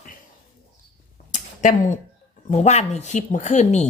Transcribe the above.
แต่มื้อวานนี่คลิปมื้อคืนนี่